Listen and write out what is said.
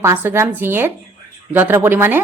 500 গ্রাম ঝিঙের যতটা পরিমাণে।